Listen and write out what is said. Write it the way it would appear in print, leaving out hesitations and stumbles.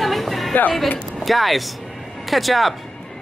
No. David. Guys, catch up.